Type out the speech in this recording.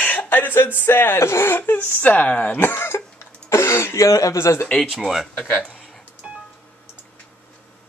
I just said sand. San. You gotta emphasize the H more. Okay.